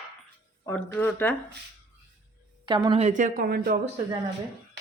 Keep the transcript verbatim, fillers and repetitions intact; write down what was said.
অড্রটা কেমন হয়েছে কমেন্টে অবশ্যই জানাবে।